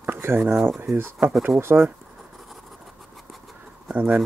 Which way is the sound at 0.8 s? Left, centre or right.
Right.